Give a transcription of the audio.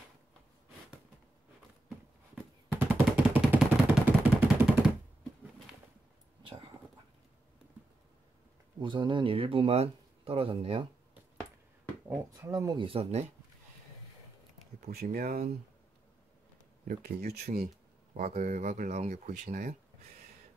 자, 우선은 일부만 떨어졌네요. 산란목이 있었네. 보시면 이렇게 유충이 와글와글 나온 게 보이시나요?